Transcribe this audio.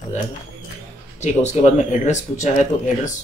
हो जाएगा, ठीक है। उसके बाद में एड्रेस पूछा है तो एड्रेस।